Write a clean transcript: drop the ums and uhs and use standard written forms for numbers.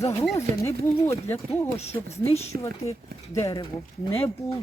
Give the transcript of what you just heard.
Загрози не було для того, щоб знищувати дерево. Не було.